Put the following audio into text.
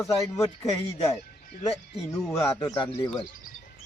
સાઈડમાં જ ખહી જાય, એટલે એનું આ તો તાન લેવલ.